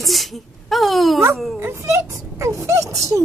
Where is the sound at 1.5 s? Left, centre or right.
Right.